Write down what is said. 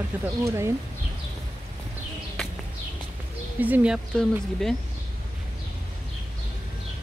Arkada uğrayın. Bizim yaptığımız gibi.